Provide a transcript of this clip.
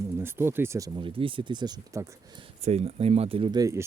Ну, не 100 тисяч, а може 200 тисяч, щоб так цей, наймати людей і.